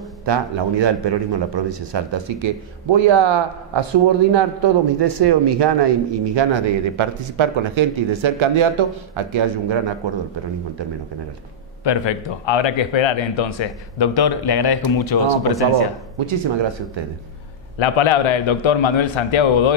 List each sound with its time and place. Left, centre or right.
0.2 s a man's voice: right
11.8 s speech: left
16.2 s a man's voice: right
17.7 s speech: left